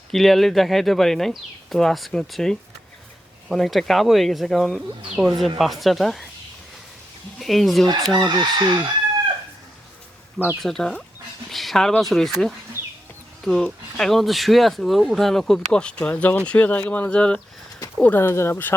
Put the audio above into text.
Clearly দেখাইতে পারি নাই। তো আজকে হচ্ছে এই অনেকটা কাব হয়ে গেছে, কারণ ওর যে বাচ্চাটা, এই যে হচ্ছে আমাদের সেই বাচ্চাটা 7 বছর হয়েছে। তো এখন তো শুয়ে আছে, ও উঠানো খুব কষ্ট হয় যখন শুয়ে থাকে, মানে যার উঠানো যায় না।